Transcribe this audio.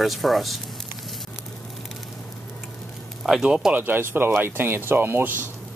For us. I do apologize for the lighting. It's almost